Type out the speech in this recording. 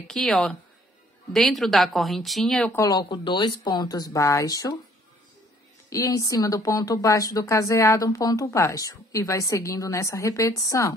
Aqui, ó, dentro da correntinha, eu coloco 2 pontos baixos. E em cima do ponto baixo do caseado, um ponto baixo. E vai seguindo nessa repetição.